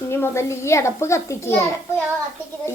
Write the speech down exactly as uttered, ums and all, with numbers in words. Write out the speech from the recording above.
ഇനി മുതൽ ഈ അടപ്പ് കത്തിക്കുക. ഈ അടുപ്പ് ഞങ്ങൾ കത്തിക്കുന്നത്.